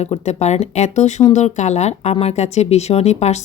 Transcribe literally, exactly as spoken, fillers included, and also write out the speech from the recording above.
করতে পারেন। এত সুন্দর কালার, আমার কাছে ভীষণই।